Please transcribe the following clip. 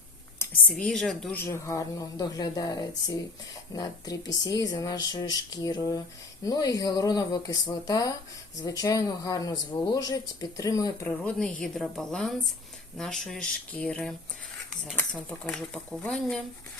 Свіжа, дуже гарно доглядає ці натрій PCA за нашою шкірою. Ну і гіалуронова кислота, звичайно, гарно зволожить, підтримує природний гідробаланс нашої шкіри. Зараз вам покажу пакування.